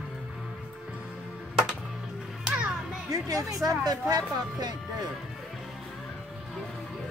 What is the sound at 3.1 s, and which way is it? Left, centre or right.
Music, right.